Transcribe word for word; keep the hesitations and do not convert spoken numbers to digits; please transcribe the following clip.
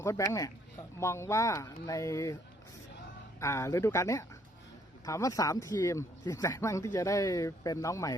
โค้ชแบงค์เนี่ย มองว่าใน อ่าฤดูกาลเนี้ย ถามว่าสามทีมทีมไหนบ้างที่จะได้เป็นน้องใหม่